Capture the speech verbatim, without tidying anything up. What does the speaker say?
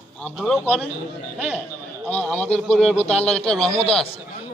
আপনারাও করেন, হ্যাঁ, আমাদের পরিবার প্রতি আল্লাহর একটা রহমত আছে।